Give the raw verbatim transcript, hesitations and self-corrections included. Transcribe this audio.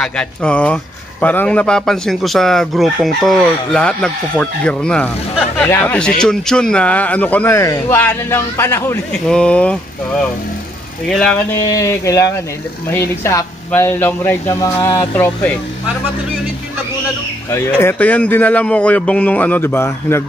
Agad. Oo. Parang napapansin ko sa grupong to, lahat nagpo-fourth gear na. Pati si Kailangan eh. Chun Chun na, ano ko na eh. Iwanan ng panahon eh. Oo. Oo. Eh, kailangan eh, kailangan eh. Mahilig sa up, long ride ng mga tropa eh. Para matuloy ulit yung Laguna Loop. Ayun. Eto yan dinala mo, Kuya Bong, nung ano, di ba? Nag